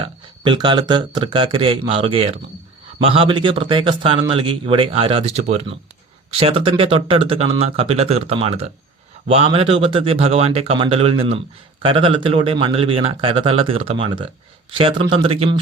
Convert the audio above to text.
പിൽക്കാലത്ത് തൃക്കാക്കരയായി മാറുകയായിരുന്നു. മഹാബലിക്ക് പ്രത്യേക സ്ഥാനം നൽകി ഇവിടെ ആരാധിച്ചു പോരുന്നു. ക്ഷേത്രത്തിന്റെ തൊട്ടടുത്ത് കാണുന്ന കപില തീർത്ഥമാണിത്. വാമന രൂപത്തെത്തിയ ഭഗവാന്റെ കമണ്ഡലുവിൽ നിന്നും കരതലത്തിലൂടെ മണ്ണിൽ വീണ കരതല തീർത്ഥമാണിത്. ക്ഷേത്രം തന്ത്രിക്കും.